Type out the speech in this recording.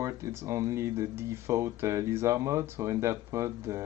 It's only the default Lizar mode. So in that mode,